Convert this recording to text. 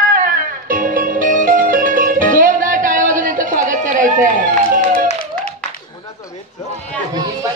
जोरदार टाळ्या वाजवून यांचं स्वागत करायचं आहे.